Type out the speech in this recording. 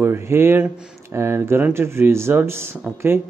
Over here and guaranteed results. Okay.